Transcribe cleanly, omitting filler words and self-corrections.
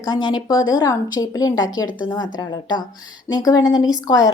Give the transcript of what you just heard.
ഞാനിപ്പോൾ അത് റൗണ്ട് ഷേപ്പിൽ ഉണ്ടാക്കിയെടുത്തെന്ന് മാത്രമേ ഉള്ളൂ കേട്ടോ. നിങ്ങൾക്ക് വേണമെന്നുണ്ടെങ്കിൽ സ്ക്വയർ.